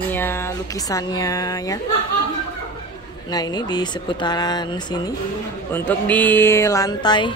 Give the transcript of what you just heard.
Lukisannya ya. Nah, ini di seputaran sini untuk di lantai.